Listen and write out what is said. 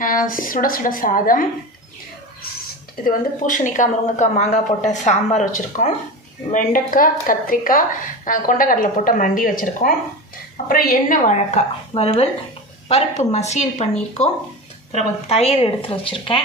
சுட சுட சாதம். இது வந்து பூசணிக்காய் முருங்கைக்காய் மாங்காய் போட்ட சாம்பார் வச்சுருக்கோம். வெண்டைக்காய் கத்திரிக்காய் கொண்டக்கடலை போட்ட மண்டி வச்சுருக்கோம். அப்புறம் எண்ணெய் வாழைக்காய் வறுவல், பருப்பு மசியல் பண்ணியிருக்கோம். அப்புறம் கொஞ்சம் தயிர் எடுத்து வச்சுருக்கேன்.